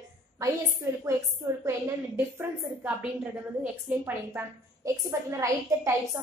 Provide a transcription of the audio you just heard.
மைஎஸ்கியூஎலுக்கும் எஸ்கியூஎலுக்கும் என்னென்ன டிஃப்ரென்ஸ் இருக்குது அப்படின்றத வந்து எக்ஸ்பிளைன் பண்ணியிருப்பேன். நெக்ஸ்ட் பார்த்தீங்கன்னா, write the types of